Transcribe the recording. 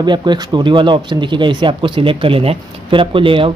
अभी आपको एक स्टोरी वाला ऑप्शन दिखेगा, इसे आपको सिलेक्ट कर लेना है। फिर आपको लेआउट।